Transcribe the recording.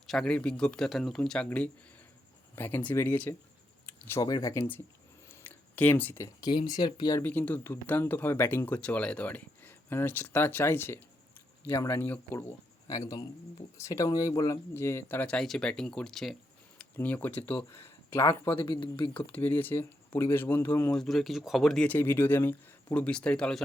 চাকরির বিজ্ঞপ্তি, অর্থাৎ নতুন চাকরির ভ্যাকেন্সি বেরিয়েছে, জবের ভ্যাকেন্সি কেএমসিতে। কেএমসি আর পিআরবি কিন্তু দুর্দান্তভাবে ব্যাটিং করছে বলা যেতে পারে। মানে তারা চাইছে যে আমরা নিয়োগ করব, একদম সেটা অনুযায়ী বললাম যে তারা চাইছে, ব্যাটিং করছে, নিয়োগ করছে। তো ক্লার্ক পদে বিজ্ঞপ্তি বেরিয়েছে, পরিবেশ বন্ধু এবং মজদুরের কিছু খবর দিয়েছে। এই ভিডিওতে আমি পুরো বিস্তারিত আলোচনা।